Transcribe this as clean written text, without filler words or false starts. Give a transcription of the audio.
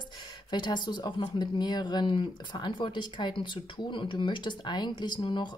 Vielleicht hast du es auch noch mit mehreren Verantwortlichkeiten zu tun und du möchtest eigentlich nur noch